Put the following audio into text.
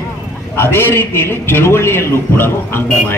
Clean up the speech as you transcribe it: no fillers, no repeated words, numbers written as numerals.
ಅದೇ ರೀತಿಯಲ್ಲಿ ಚಳುವಳಿಯಲ್ಲೂ ಕೂಡ ಅಂತ.